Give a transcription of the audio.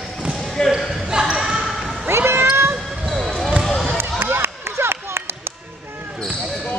Rebound! Yeah. Good job, Plum. Good.